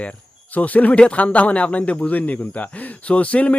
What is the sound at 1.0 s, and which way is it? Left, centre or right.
A man's voice, left.